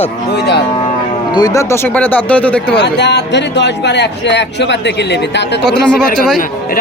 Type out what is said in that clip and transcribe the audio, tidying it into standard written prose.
দুই দাঁত। দুই দাঁত। দর্শক বাইরে দাঁত ধরে তো দেখতে পারবে। দাঁত ধরে 10 বার 100 বার দেখে নেবে। দাঁতে কত নম্বর বাচ্চা ভাই? এটা।